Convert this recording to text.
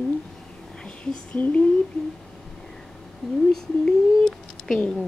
Are you sleeping? You sleeping?